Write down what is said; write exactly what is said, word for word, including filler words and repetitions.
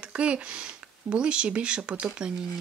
Були ще більше потоптані.